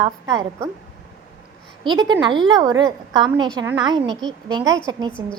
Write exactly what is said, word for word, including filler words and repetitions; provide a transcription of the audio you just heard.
சாஃப்டாக இருக்கும். இதுக்கு நல்ல ஒரு காம்பினேஷனாக நான் இன்றைக்கி வெங்காய சட்னி செஞ்சு.